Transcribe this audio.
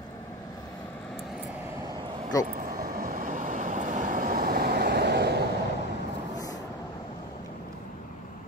Go.